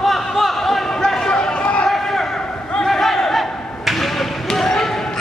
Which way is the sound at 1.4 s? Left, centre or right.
Left.